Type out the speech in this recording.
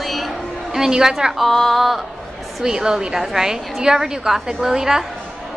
And then you guys are all sweet Lolitas, right? Do you ever do gothic Lolita?